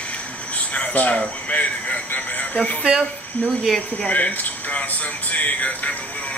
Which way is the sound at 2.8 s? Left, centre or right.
Centre.